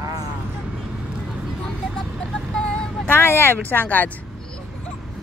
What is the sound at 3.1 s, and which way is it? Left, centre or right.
Speech, left.